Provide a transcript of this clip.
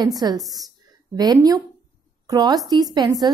Pencils. When you cross these pencils,